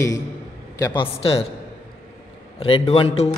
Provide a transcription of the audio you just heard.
Capacitor red 1 to